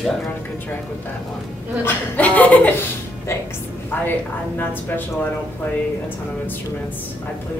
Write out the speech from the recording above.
You're on a good track with that one. Thanks. I'm not special. I don't play a ton of instruments. I play